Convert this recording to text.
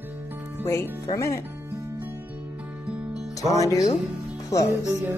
Wait for a minute. Tendu, close.